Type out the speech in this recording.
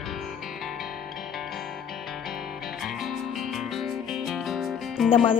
இந்த மாதிரி.